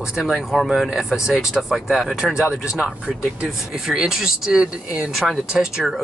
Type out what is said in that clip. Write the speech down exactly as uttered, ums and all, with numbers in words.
Stimulating hormone, F S H, stuff like that. It turns out they're just not predictive. If you're interested in trying to test your